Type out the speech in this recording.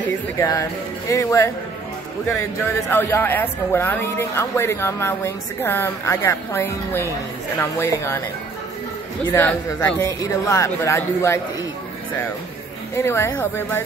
He's the guy. Anyway, we're gonna enjoy this. Oh, y'all asking what I'm eating? I'm waiting on my wings to come. I got plain wings, and I'm waiting on it. You know, because I can't eat a lot, but I do like to eat. So, anyway, hope everybody.